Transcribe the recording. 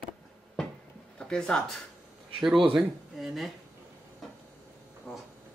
Tá pesado. Cheiroso, hein? É, né? Ó.